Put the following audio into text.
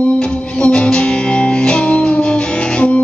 (no speech)